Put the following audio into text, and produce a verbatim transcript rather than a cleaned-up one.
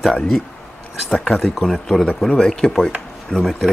Tagli, staccate il connettore da quello vecchio, poi lo metterete.